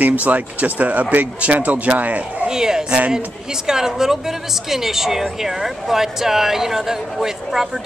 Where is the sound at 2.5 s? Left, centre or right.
Centre.